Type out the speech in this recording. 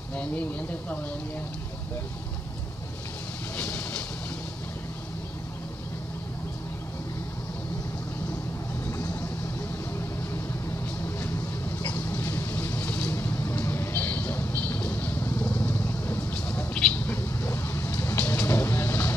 Nè, nghiêng nghiêng theo không nè, nghe.